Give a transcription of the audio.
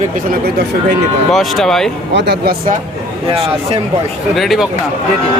বিবেচনা করে দর্শক ভাই নিতে হবে। বয়সটা ভাই? অদাঁত বাচ্চা, সেম বয়স। রেডি বকনা? রেডি।